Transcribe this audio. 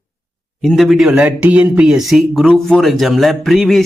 இந்த வீடியோவில் TNPSC group 4 எக்ஸாமில் ப்ரீவியஸ்